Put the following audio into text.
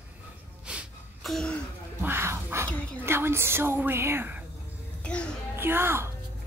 Wow, that one's so rare. Yeah.